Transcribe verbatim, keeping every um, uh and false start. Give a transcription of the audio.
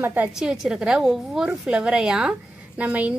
நம்ம தச்சு வச்சிருக்கிற ஒவ்வொரு ஃப்ளவரையாக நம்ம இந்த